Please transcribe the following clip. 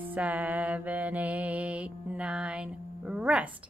7, 8, 9, rest.